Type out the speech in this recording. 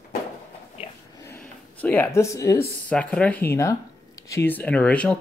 Yeah. So yeah, this is Sakurahina. She's an original